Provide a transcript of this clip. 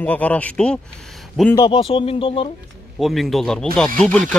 Караштуу. Бунун да баасы 10 000 долларбы? 10 000 доллар. Бул да дубль.